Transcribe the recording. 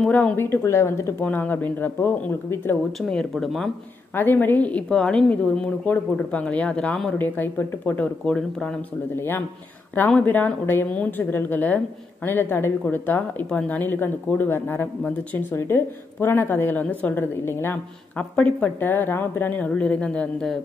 முறை அவங்க வீட்டுக்குள்ளே வந்துட்டு போனாங்க அப்படின்றப்போ உங்களுக்கு வீட்டில் ஒற்றுமை ஏற்படுமா. அதே மாதிரி இப்போ அணில் மீது ஒரு 3 கோடு போட்டிருப்பாங்க இல்லையா, அது ராமருடைய கைப்பட்டு போட்ட ஒரு கோடுன்னு புராணம் சொல்லுது இல்லையா. ராமபிரான் உடைய 3 விரல்களை அணிலை தடவி கொடுத்தா இப்போ அந்த அணிலுக்கு அந்த கோடு நரம் வந்துச்சுன்னு சொல்லிட்டு புராண கதைகளை வந்து சொல்கிறது இல்லைங்களா. அப்படிப்பட்ட ராமபிரானின் அருள் நிறைந்த அந்த அந்த